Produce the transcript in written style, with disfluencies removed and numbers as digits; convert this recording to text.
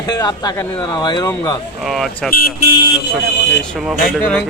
আর টাকা নিবে না ভাই, এরম গাছ। ও আচ্ছা আচ্ছা। দর্শক, এই সুরমা ফইলাগুলো।